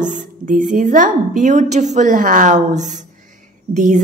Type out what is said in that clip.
This is a beautiful house. These